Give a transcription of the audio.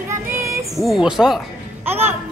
I got this. Ooh, what's that? I got.